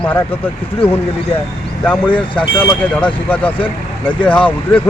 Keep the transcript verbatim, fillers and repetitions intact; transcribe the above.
महाराष्ट्रात खिचडी होऊन गेलेली आहे. त्यामुळे शासनाला काही धडा शिकवायचा असेल, लगे हा उद्रेक.